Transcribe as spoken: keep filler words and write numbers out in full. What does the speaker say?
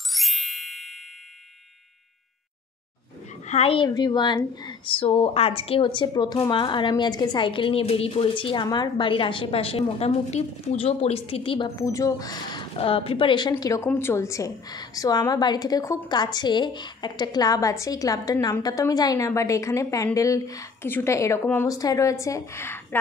Hi everyone, so আজকে হচ্ছে প্রথমা, আর আমি আজকে সাইকেল নিয়ে বেরিয়ে পড়েছি। আমার বাড়ির আশেপাশে মোটামুটি পুজো পরিস্থিতি বা পুজো প্রিপারেশান কীরকম চলছে। সো আমার বাড়ি থেকে খুব কাছে একটা ক্লাব আছে, এই ক্লাবটার নামটা তো আমি জানি না, বাট এখানে প্যান্ডেল কিছুটা এরকম অবস্থায় রয়েছে।